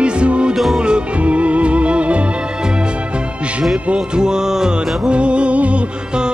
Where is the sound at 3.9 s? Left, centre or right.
Centre.